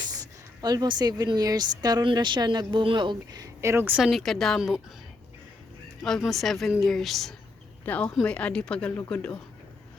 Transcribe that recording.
Almost 7 years karon na siya nagbunga og irog sa ni kadamo. Almost 7 years. Da oh, may adi pagalugod oh.